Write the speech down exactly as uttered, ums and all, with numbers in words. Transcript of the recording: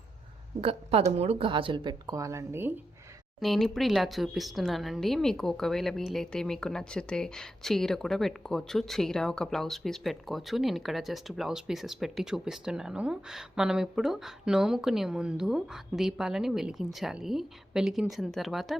గ పదమూడు గాజులు పెట్టుకోవాలండి. నేను ఇప్పుడు ఇలా చూపిస్తున్నానండి. మీకు ఒకవేళ వీలైతే, మీకు నచ్చితే చీర కూడా పెట్టుకోవచ్చు. చీర, ఒక బ్లౌజ్ పీస్ పెట్టుకోవచ్చు. నేను ఇక్కడ just blouse pieces పెట్టి చూపిస్తున్నాను. మనం ఇప్పుడు నోముకునే ముందు దీపాలని వెలిగించాలి. వెలిగించిన తర్వాత.